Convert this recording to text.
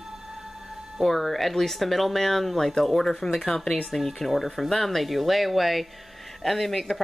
Or at least the middleman, like they'll order from the companies, then you can order from them, they do layaway, and they make the